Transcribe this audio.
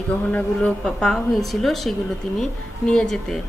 গহনাগুলো পাওয়া হয়েছিল সেগুলো তিনি নিয়ে যেতে।